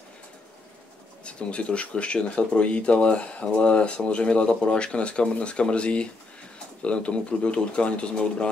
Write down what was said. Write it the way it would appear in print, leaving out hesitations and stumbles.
Si to musí trošku ještě nechat projít, ale samozřejmě ta porážka dneska mrzí. Vzhledem k tomu průběhu toho utkání, to jsme odbránili.